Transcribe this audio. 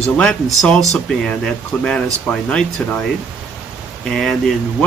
There's a Latin salsa band at Clematis by Night tonight, and in